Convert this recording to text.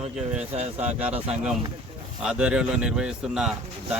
వ్యవసాయ సహకార సంఘం ఆధ్వర్యంలో నిర్వహిస్తున్న.